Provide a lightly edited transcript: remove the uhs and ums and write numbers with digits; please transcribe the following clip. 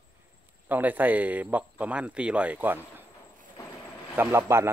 ต้องได้ใส่บล็อกประมาณ 400 ก้อน สำหรับบ้านหลัง